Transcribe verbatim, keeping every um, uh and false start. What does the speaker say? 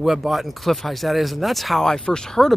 Webbot and Cliff High that is, and that's how I first heard